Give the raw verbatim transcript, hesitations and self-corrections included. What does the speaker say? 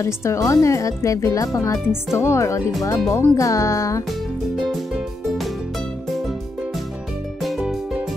Store owner at level up ang ating store. O, diba? Bongga!